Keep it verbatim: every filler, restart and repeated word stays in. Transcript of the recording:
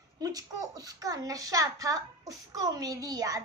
मुझको उसका नशा था, उसको मेरी याद।